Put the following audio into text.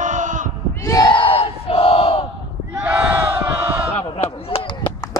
Brawo, brawo.